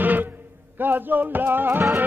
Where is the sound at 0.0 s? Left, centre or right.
Right.